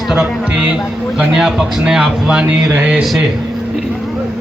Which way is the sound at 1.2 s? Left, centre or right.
Centre.